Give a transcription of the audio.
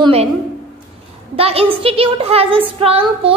Women. The institute has a strong